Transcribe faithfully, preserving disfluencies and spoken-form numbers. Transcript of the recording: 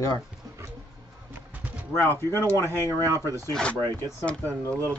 We are. Ralph, you're gonna wanna hang around for the super break. It's something a little